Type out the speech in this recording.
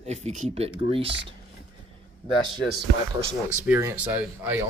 if you keep it greased. That's just my personal experience. I